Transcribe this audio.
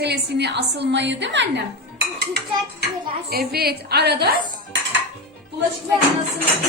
Telesini asılmayı, değil mi annem? Sıcak biraz. Evet, arada bulaşık makinesini.